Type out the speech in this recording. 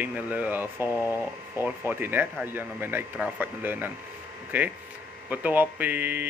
នៅលើ Fortinet ហើយយើង manage traffic នៅលើហ្នឹង។ OK បន្ទាប់ពី